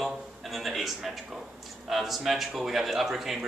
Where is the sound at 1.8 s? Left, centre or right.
Centre.